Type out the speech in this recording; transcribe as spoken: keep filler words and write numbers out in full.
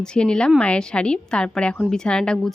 গুছিয়ে নিলাম মায়ের শাড়ি। তারপরে এখন বিছানাটা গুছিয়ে।